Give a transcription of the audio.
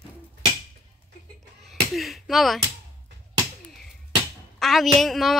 Mamá. Ah, bien, mamá.